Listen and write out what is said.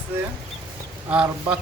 আর।